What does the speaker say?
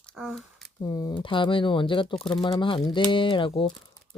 아. 다음에는 언제가 또 그런 말 하면 안 돼. 라고.